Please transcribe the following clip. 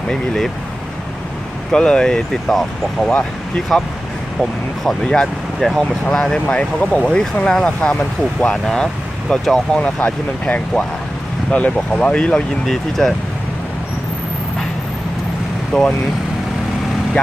ไม่มีลิฟต์ ก็เลยติดต่อบอกเขาว่าพี่ครับ ผมขออนุญาตย้ายห้องไปข้างล่างได้ไหมเขาก็บอกว่าเฮ้ยข้างล่างราคามันถูกกว่านะเราจองห้องราคาที่มันแพงกว่าเราเลยบอกเขาว่าเฮ้ยเรายินดีที่จะ โดน